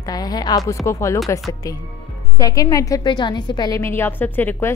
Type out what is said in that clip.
बताया है, आप उसको फॉलो कर सकते हैं। सेकेंड मेथड पे जाने से पहले मेरी आप सबसे रिक्वेस्ट।